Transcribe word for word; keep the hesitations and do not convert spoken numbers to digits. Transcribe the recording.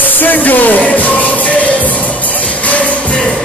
Single.